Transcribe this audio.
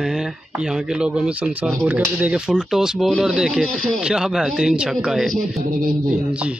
है यहाँ के लोगों में संसारपुर के। देखिए full toss ball और देखिए क्या बेहतरीन छक्का है जी।